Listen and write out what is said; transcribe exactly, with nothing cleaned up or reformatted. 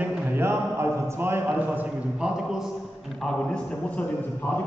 Denken, na ja, Alpha zwei, Alpha ist irgendwie Sympathikus, ein Agonist, der muss ja den Sympathikus.